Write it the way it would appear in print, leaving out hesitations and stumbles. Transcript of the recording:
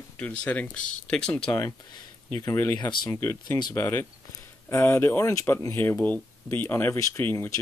Do the settings, take some time. You can really have some good things about it. The orange button here will be on every screen, which